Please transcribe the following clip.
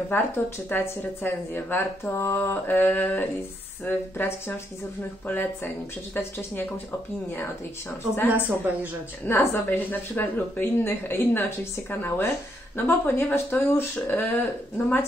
Warto czytać recenzje, warto brać książki z różnych poleceń, przeczytać wcześniej jakąś opinię o tej książce. Nas obejrzeć. Nas obejrzeć na przykład lub inne oczywiście kanały, no bo ponieważ to już no macie